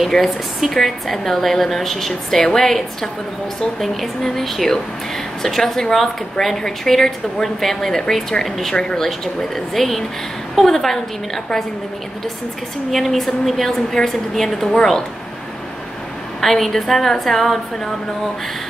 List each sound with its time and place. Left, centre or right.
0.1 s a woman's voice: centre
0.7 s a woman's voice: centre
9.8 s a woman's voice: centre
12.9 s a woman's voice: centre
16.3 s a woman's voice: centre